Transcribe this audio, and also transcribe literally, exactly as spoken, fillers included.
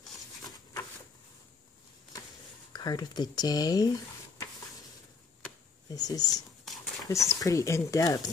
Card of the day. This is this is pretty in-depth.